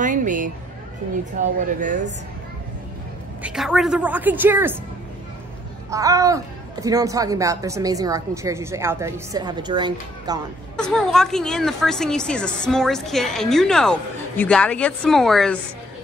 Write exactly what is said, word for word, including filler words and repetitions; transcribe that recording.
Behind me, can you tell what it is? They got rid of the rocking chairs. Oh, if you know what I'm talking about, there's amazing rocking chairs usually out there. You sit, have a drink, gone. As we're walking in, the first thing you see is a s'mores kit, and you know you gotta get s'mores.